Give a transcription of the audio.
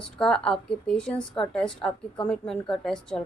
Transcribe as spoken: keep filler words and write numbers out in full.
का, आपके पेशेंस का टेस्ट, आपकी कमिटमेंट का टेस्ट चल।